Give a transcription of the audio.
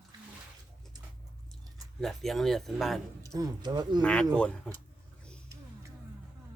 เหลือเสียงเรียกสันบ้าน แปลว่าอื้อ หมาโกน